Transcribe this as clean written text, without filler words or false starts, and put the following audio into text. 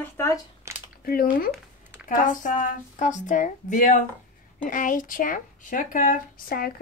نحتاج؟ Bloem, كاستر، custard, بيض، een eitje, شكر، suiker.